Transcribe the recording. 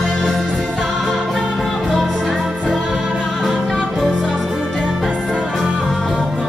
Si záda, no to jsem celá ráda, to zas bude veselá.